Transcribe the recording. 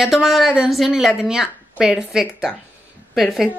Me ha tomado la tensión y la tenía perfecta. Perfecta.